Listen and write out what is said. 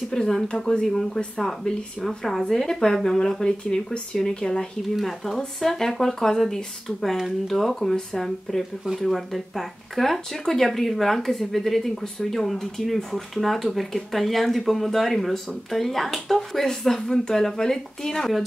Si presenta così con questa bellissima frase e poi abbiamo la palettina in questione che è la Heavy Metals. È qualcosa di stupendo come sempre per quanto riguarda il pack. Cerco di aprirvela anche se vedrete in questo video un ditino infortunato perché tagliando i pomodori me lo sono tagliato. Questa appunto è la palettina, ve la